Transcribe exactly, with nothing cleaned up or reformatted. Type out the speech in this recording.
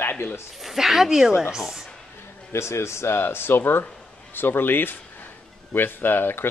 Fabulous things for the home. Fabulous. This is uh, silver, silver leaf with uh, crystal.